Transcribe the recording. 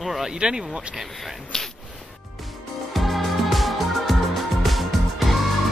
Alright, you don't even watch Game of Thrones.